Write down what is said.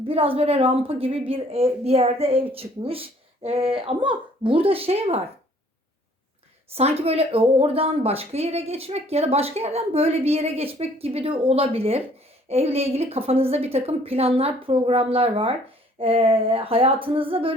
Biraz böyle rampa gibi bir yerde ev çıkmış. Ama burada şey var. Sanki böyle oradan başka yere geçmek ya da başka yerden böyle bir yere geçmek gibi de olabilir. Evle ilgili kafanızda bir takım planlar, programlar var. Hayatınızda böyle.